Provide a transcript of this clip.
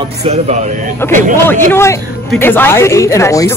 Upset about it. Okay, well, you know what? Because I ate an oyster.